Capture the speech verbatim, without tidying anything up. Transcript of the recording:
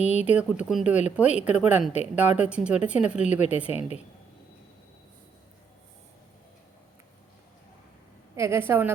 నీట్గా కుట్టుకుంటూ వెళ్ళిపోయి ఇక్కడ కూడా అంతే, డాట్ వచ్చిన చోట చిన్న ఫ్రిల్లు పెట్టేసేయండి. ఎగస్ట్రా ఉన్న.